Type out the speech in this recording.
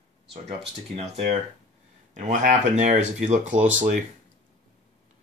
So I drop a sticky note there. And what happened there is, if you look closely,